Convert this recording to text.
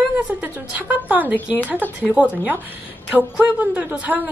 사용했을 때 좀 차갑다는 느낌이 살짝 들거든요. 격쿨분들도 사용했을